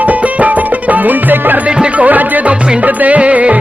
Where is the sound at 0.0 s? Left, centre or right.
Right.